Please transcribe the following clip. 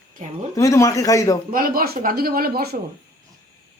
কেমন? তুমি তো মাকে খাইয়ে দাও। বলো বসো, দাদুকে বলো বসো।